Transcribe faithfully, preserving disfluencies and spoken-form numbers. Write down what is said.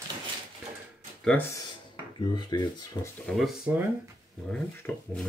Das dürfte jetzt fast alles sein. Nein, stopp, Moment.